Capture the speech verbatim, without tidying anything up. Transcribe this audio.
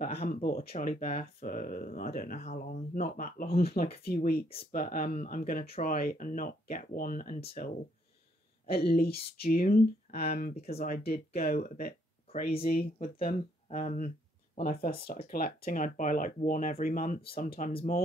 But I haven't bought a Charlie Bear for I don't know how long, not that long, like a few weeks. But um, I'm gonna try and not get one until at least June, um, because I did go a bit crazy with them. Um, when I first started collecting, I'd buy like one every month, sometimes more.